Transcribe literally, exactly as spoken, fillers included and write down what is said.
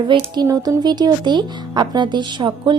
একটি নতুন ভিডিওতে আপনাদের সকল।